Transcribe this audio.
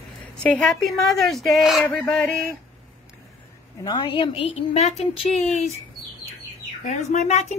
Say Happy Mother's Day, everybody. And I am eating mac and cheese. There's my mac and